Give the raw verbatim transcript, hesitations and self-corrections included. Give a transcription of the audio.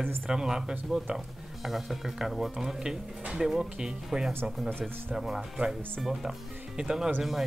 Registramos lá para esse botão. Agora só clicar no botão OK, deu OK, foi a ação que nós registramos lá para esse botão. Então nós vimos aí.